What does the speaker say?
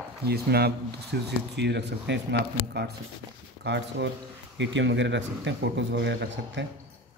इसमें आप दूसरी दूसरी चीज़ रख सकते हैं। इसमें आप कार्ड्स और ATM वगैरह रख सकते हैं, फ़ोटोज़ वगैरह रख सकते हैं।